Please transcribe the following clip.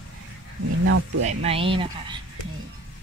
มีเน่าเปื่อยไหมนะคะนี่